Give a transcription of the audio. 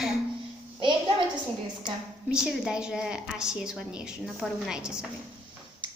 Jak dla mnie to jest niebieskie. Mi się wydaje, że Asi jest ładniejszy. No porównajcie sobie.